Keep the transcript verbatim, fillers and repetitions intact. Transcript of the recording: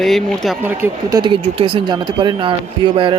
এই মুহূর্তে আপনারা কেউ কোথা থেকে যুক্ত হয়েছেন জানাতে পারেন। আর প্রিয় ভাইয়েরা।